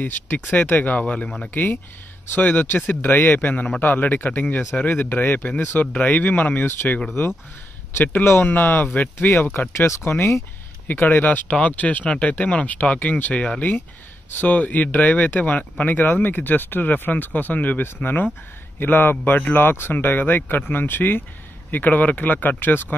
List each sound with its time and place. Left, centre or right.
0.4 s speech: left
1.5 s speech: left
6.6 s speech: left
9.8 s speech: left
11.0 s speech: left